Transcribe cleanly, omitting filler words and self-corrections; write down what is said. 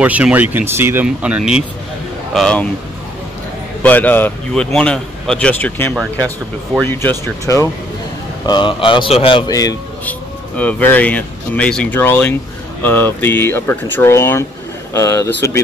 Portion where you can see them underneath. But you would want to adjust your camber and caster before you adjust your toe. I also have a very amazing drawing of the upper control arm. This would be